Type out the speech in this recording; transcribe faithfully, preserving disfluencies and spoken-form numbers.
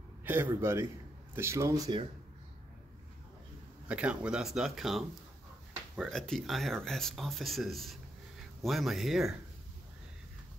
Hey everybody, the Shlom's here. account with us dot com. We're at the I R S offices. Why am I here?